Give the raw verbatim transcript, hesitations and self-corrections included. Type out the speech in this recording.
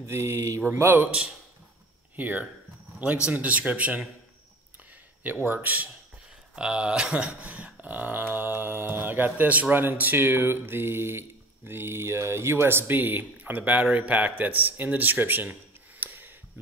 The remote here, links in the description. It works. Uh, uh, I got this running to the, the uh, U S B on the battery pack that's in the description.